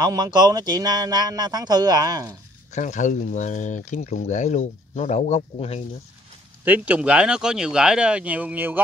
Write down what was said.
Không, măng cô nó chị na tháng thư à. Tháng thư mà tím trùng rễ luôn, nó đổ gốc cũng hay nữa. Tím trùng rễ nó có nhiều rễ đó, nhiều nhiều.